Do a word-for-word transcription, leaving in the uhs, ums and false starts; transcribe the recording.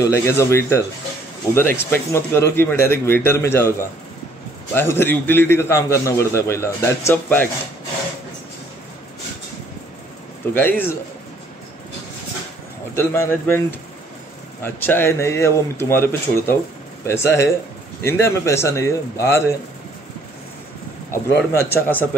Like as a waiter. उधर expect मत करो कि मैं डायरेक्ट वेटर में जाऊंगा भाई, उधर यूटिलिटी का काम करना पड़ता है पहला, that's a fact. तो guys hotel management अच्छा है नहीं है वो मैं तुम्हारे पे छोड़ता हूँ। पैसा है, इंडिया में पैसा नहीं है, बाहर है, अब्रॉड में अच्छा खासा।